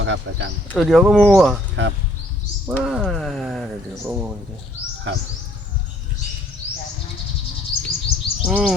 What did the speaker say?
ครับอาจารย์ ตัวเดียวก็มูอ่ะ ครับ ว้าตัวเดียวก็มูจริง ครับ อืม